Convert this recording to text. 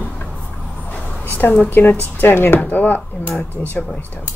下向きのちっちゃい芽などは今のうちに処分しておき